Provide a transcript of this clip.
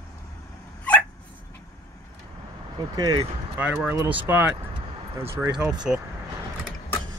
Okay, bye to our little spot. That was very helpful.